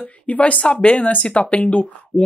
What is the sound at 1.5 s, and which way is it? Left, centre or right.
Speech, left.